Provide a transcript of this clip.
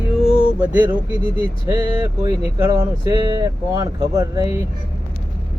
બધે રોકી દીધી છે, કોઈ નીકળવાનું છે કોણ ખબર નહીં.